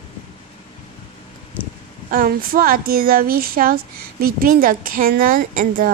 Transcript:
Four artillery shells between the cannon and the